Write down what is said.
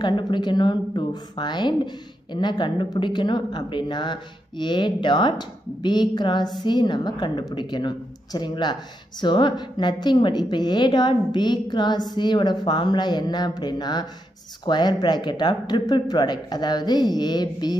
கண்டுபிடிக்கணும்? To find என்ன கண்டுபிடிக்கணும் அப்படின்னா A dot B cross C நம்ம கண்டுபிடிக்கணும், சரிங்களா? So nothing but இப்போ A dot B cross சியோட ஃபார்முலா என்ன அப்படின்னா square bracket of triple product, அதாவது ஏபி.